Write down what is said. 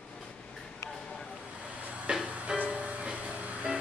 (no speech)